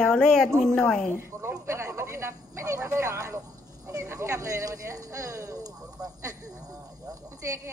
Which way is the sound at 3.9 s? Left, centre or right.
Right.